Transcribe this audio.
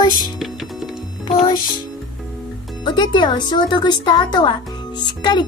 ポシポシ。お手手を消毒した後はしっかり。